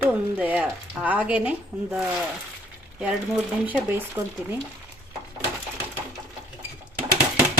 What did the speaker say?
ಒಂದು ಹಾಗೇ ಒಂದು 2-3 ನಿಮಿಷ ಬೇಯಿಸ್ಕೊತೀನಿ.